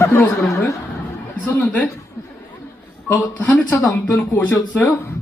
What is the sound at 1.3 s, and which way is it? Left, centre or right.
Speech, centre.